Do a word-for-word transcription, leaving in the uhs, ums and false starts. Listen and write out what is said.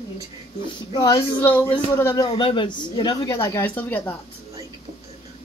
Oh, this is a little, this is one of them little moments. You don't forget that, guys. Don't forget that. Like button.